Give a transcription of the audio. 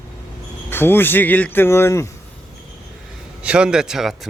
부식 1등은 현대차 같은.